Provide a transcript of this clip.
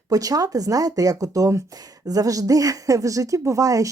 Почати, знаєте, як ото завжди в житті буває.